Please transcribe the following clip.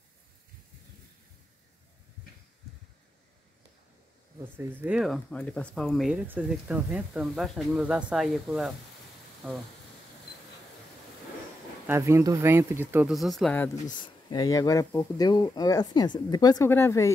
Vocês vê, ó, olha para as palmeiras, que vocês veem que estão ventando bastante. Meus açaí lá, ó. Tá vindo vento de todos os lados. E aí agora há pouco deu, assim, depois que eu gravei.